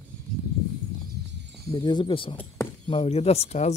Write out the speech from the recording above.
Beleza, pessoal? A maioria das casas.